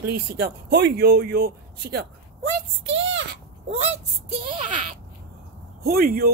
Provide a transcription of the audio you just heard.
Lucy go, hoy yo yo. She go, what's that? What's that? Hoy yo.